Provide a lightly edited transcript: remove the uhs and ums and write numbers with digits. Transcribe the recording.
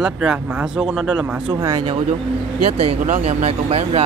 Lách ra, mã số của nó đó là mã số 2 nha cô chú. Giá tiền của nó ngày hôm nay con bán ra.